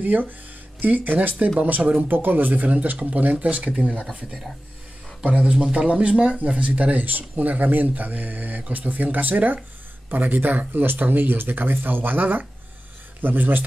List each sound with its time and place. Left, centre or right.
0.0 s speech: right
2.0 s speech: right
4.1 s speech: centre
5.2 s speech: right